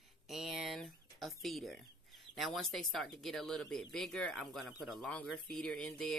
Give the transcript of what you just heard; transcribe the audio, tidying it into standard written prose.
and a feeder. Now, once they start to get a little bit bigger, I'm going to put a longer feeder in there.